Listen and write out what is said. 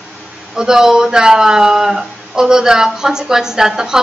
Although the consequence is that the